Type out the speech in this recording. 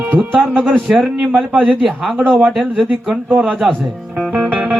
ધુતારનગર શહેરની માલપા જેથી હાંગડો વાઢેલ જેથી કંટો રાજા છે.